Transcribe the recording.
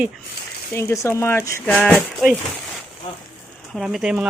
Thank you so much, God. Uy, marami tayong mga